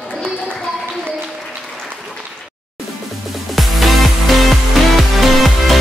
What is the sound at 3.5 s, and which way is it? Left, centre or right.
Music, centre.